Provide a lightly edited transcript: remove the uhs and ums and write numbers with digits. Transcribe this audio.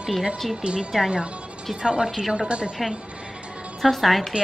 Tim dab tsi tim li cas yom, tsis txhob ua tsis zoo rau koj tus kheej. Txhob xav hais tias.